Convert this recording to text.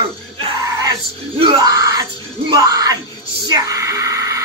Is not my.